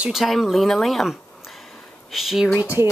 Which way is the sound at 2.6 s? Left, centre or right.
Right.